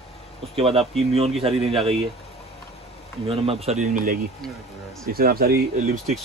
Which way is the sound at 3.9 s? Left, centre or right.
Right.